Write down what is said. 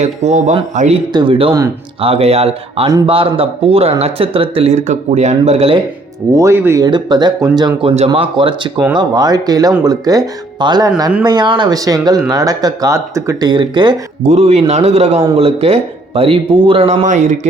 கோபம் அழித்துவிடும். ஆகையால் அன்பார்ந்த பூர நட்சத்திரத்தில் இருக்கக்கூடிய அன்பர்களே, ஓய்வு எடுப்பதை கொஞ்சம் கொஞ்சமாக குறைச்சிக்கோங்க. வாழ்க்கையில் உங்களுக்கு பல நன்மையான விஷயங்கள் நடக்க காத்துக்கிட்டு இருக்கு. குருவின் அனுகிரகம் உங்களுக்கு பரிபூரணமாக இருக்கு.